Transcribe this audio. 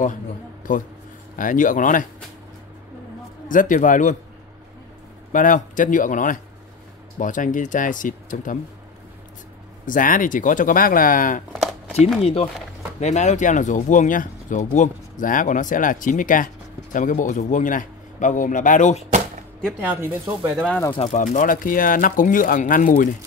Rồi, thôi. Đấy, nhựa của nó này rất tuyệt vời luôn. Bác thấy không? Chất nhựa của nó này. Bỏ cho anh cái chai xịt chống thấm. Giá thì chỉ có cho các bác là 90.000 thôi. Lên mã cho em là rổ vuông nhá. Rổ vuông, giá của nó sẽ là 90k cho một cái bộ rổ vuông như này, bao gồm là 3 đôi. Tiếp theo thì bên shop về cho bác dòng sản phẩm đó là cái nắp cống nhựa ngăn mùi này.